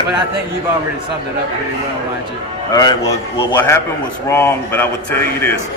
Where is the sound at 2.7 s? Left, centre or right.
Centre.